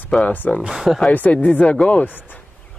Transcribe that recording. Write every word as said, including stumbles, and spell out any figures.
Person. I said, "This is a ghost."